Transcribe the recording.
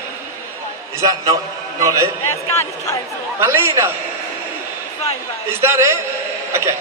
Is that not it? Er ist gar nicht kein so. Marlena! Is that it? Okay.